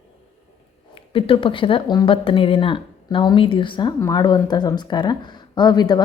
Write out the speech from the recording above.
ಪಿತೃಪಕ್ಷದ 9ನೇ ದಿನ ನವಮಿ ದಿವಸ ಮಾಡುವಂಥ ಸಂಸ್ಕಾರ ಅವಿಧವ.